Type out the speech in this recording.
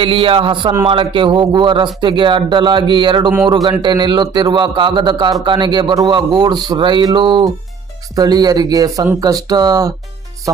ದಾಂಡೇಲಿಯ ಹಸನ್ಮಾಳಕ್ಕೆ ಹೋಗುವ ರಸ್ತೆಗೆ ಅಡ್ಡಲಾಗಿ 2-3 ಗಂಟೆ ನಿಲ್ಲುತ್ತಿರುವ ಕಾಗದ ಕಾರ್ಖಾನೆಗೆ ಬರುವ ಗೂಡ್ಸ್ ರೈಲು ಸ್ಥಳೀಯರಿಗೆ ಸಂಕಷ್ಟ.